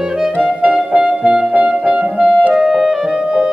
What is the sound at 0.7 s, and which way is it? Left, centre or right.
Music, right.